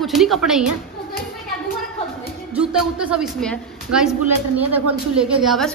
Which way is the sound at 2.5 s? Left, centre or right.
Centre.